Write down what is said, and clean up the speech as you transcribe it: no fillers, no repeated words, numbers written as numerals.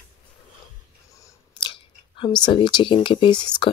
हम सभी चिकन के पीसेस को।